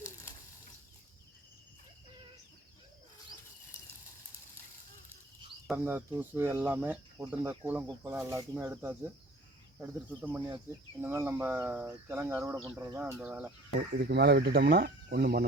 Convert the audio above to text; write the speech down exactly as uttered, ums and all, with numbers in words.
அந்த தூசு எல்லாமே போட்டிருந்த கூலம் குப்பைலாம் எல்லாத்தையுமே எடுத்தாச்சு. எடுத்துகிட்டு சுத்தம் பண்ணியாச்சு. இனிமேல் நம்ம கிழங்கு அறுவடை பண்ணுறது தான் நம்ம வேலை. இதுக்கு மேலே விட்டுட்டோம்னா ஒன்றும் பண்ண.